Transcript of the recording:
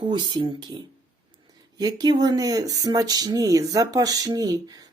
Вкусінькі, які вони смачні, запашні.